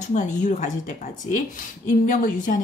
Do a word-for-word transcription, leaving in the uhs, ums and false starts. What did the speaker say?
충분한 이유를 가질 때까지. 인명을 유지하는.